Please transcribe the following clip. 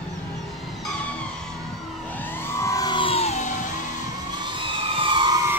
(no speech)